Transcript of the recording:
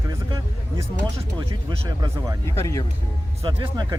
Языка, не сможешь получить высшее образование. И карьеру сделать. Соответственно,